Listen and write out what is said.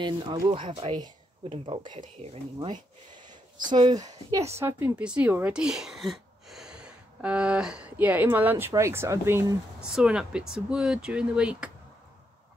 Then I will have a wooden bulkhead here anyway. So yes, I've been busy already. Yeah, in my lunch breaks I've been sawing up bits of wood during the week.